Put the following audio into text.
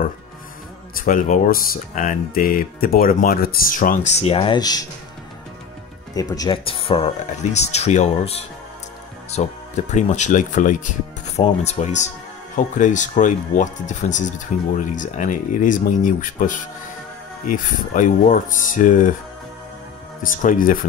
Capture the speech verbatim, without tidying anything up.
twelve hours, and they, they both have moderate to strong sillage. They project for at least three hours, so they're pretty much like for like performance wise. How could I describe what the difference is between both of these? And it, it is minute, but if I were to describe the difference,